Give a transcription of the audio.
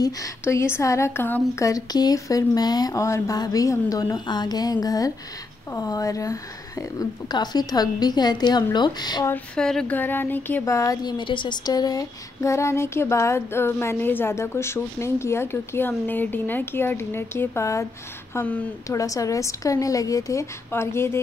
तो ये सारा काम करके फिर मैं और भाभी हम दोनों आ गए हैं घर और काफ़ी थक भी गए थे हम लोग। और फिर घर आने के बाद, ये मेरे सिस्टर है, घर आने के बाद मैंने ज़्यादा कुछ शूट नहीं किया क्योंकि हमने डिनर किया। डिनर के बाद हम थोड़ा सा रेस्ट करने लगे थे। और ये।